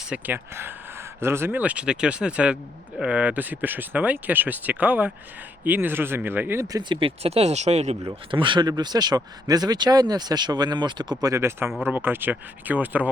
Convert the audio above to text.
Зрозуміло, що такі рослини — це до сих пір щось новеньке, щось цікаве і незрозуміле. І, в принципі, це те, за що я люблю. Тому що я люблю все, що незвичайне, все, що ви не можете купити десь там, грубо кажучи, в якогось торгового.